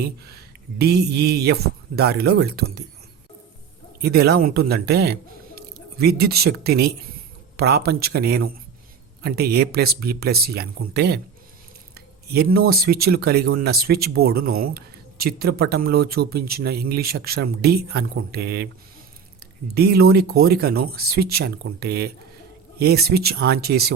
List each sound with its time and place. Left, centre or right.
0.8 s speech: right
4.0 s speech: right
19.7 s speech: right